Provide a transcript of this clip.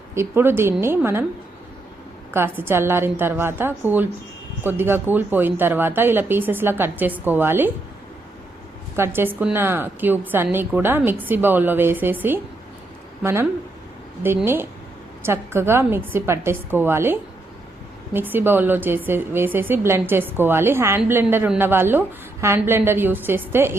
ఇప్పుడు దీన్ని మనం కాస్త చల్లారిన తర్వాత, కొద్దిగా కూల్ పోయిన తర్వాత ఇలా పీసెస్లా కట్ చేసుకోవాలి. కట్ చేసుకున్న క్యూబ్స్ అన్నీ కూడా మిక్సీ బౌల్లో వేసేసి మనం దీన్ని చక్కగా మిక్సీ పట్టేసుకోవాలి. మిక్సీ బౌల్లో వేసేసి బ్లెండ్ చేసుకోవాలి. హ్యాండ్ బ్లెండర్ ఉన్న వాళ్ళు hand blender use చేస్తే.